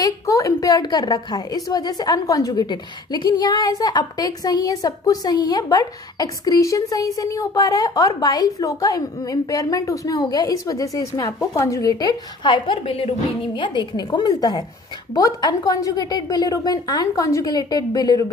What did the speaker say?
को इम्पेयर्ड कर रखा है, इस वजह से अनकॉन्जुगेटेड। लेकिन यहाँ ऐसा अपटेक सही है, सब कुछ सही है, बट एक्सक्रीशन सही से नहीं हो पा रहा है और बाइल फ्लो का इम्पेयरमेंट उसमें हो गया, इस वजह से इसमें आपको कॉन्जुगेटेड हाइपर बिलिरुबिनीमिया देखने को मिलता है। Both unconjugated bilirubin and conjugated bilirubin।